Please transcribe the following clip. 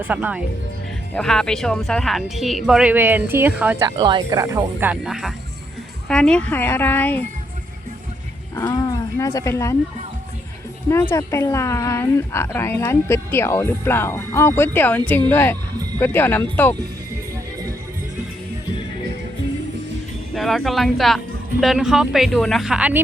สักหน่อย เดี๋ยวพาไปชมสถานที่บริเวณที่เขาจะลอยกระทงกันนะคะ ร้านนี้ขายอะไร อ๋อน่าจะเป็นร้านอะไรร้านก๋วยเตี๋ยวหรือเปล่าอ๋อก๋วยเตี๋ยวจริงๆด้วยก๋วยเตี๋ยวน้ำตก เดี๋ยวเรากำลังจะเดินเข้าไปดูนะคะ อันนี้